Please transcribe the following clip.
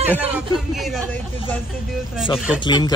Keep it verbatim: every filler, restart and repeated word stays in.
त्याला वापरून घेईल आता इथे जास्त दिवस राहिले. सबको क्लीन.